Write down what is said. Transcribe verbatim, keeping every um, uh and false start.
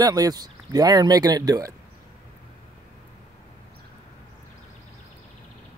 Evidently, it's the iron making it do it.